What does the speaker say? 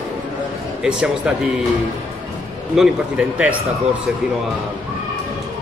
E siamo stati non in partita, in testa forse fino a